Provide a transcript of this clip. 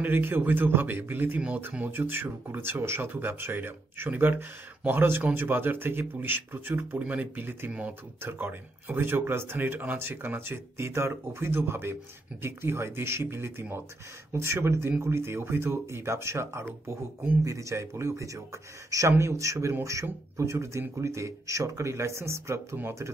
রেখে অবৈধভাবে বিলেতি মদ মজুত শুরু করেছে অসাধু ব্যবসায়ীরা। শনিবার মহারাজগঞ্জ বাজার থেকে পুলিশ প্রচুর পরিমাণে বিলেতি মদ উদ্ধার করে। অভিযোগ, রাজধানীর আনাচে কানাচে দেদার অবৈধভাবে বিক্রি হয় দেশি বিলেতি মদ। উৎসবের দিনগুলিতে অবৈধ এই ব্যবসা আরও বহু গুণ বেড়ে যায় বলে অভিযোগ। সামনে উৎসবের মরশুম, পুজোর দিনগুলিতে সরকারি লাইসেন্সপ্রাপ্ত মদের